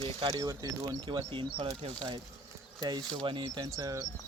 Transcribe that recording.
काडीवरती 2 किंवा 3 फळं ठेवत आहेत, त्या हिशोबाने त्यांचं.